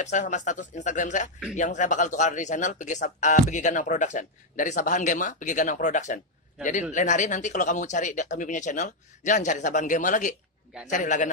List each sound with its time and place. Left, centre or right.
0.0 s speech: left